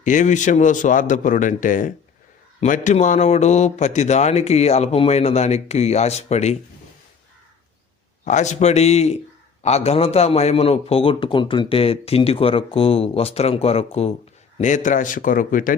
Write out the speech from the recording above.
ఏ విషయంలో స్వార్థపరుడంటే, మట్టి మానవుడు ప్రతిదానికి అల్పమైన దానికి ఆశపడి ఆశపడి ఆ ఘనత మహిమను పోగొట్టుకుంటుంటే తిండి కొరకు, వస్త్రం కొరకు, నేత్రాశ కొరకు.